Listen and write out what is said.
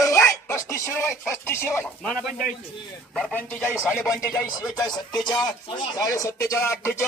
3500 रुपये, 3500 रुपये. माना 45. 45, 45, 46, 47, 47.5, 48.